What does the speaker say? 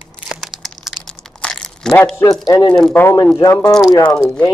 Mets just ended in Bowman Jumbo. We are on the